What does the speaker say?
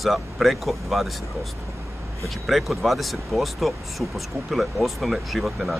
Za preko 20%. Znači preko 20% su poskupile osnovne životne namirnice.